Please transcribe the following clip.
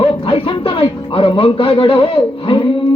हो, काय सांगता नाही? अरे मग काय गड्या हो.